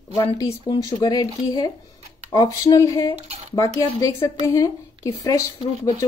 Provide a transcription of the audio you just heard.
1 teaspoon sugar add की है, optional है। बाकी आप देख सकते हैं कि फ्रेश फ्रूट बच्चों।